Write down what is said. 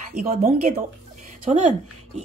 이거 멍게도 저는.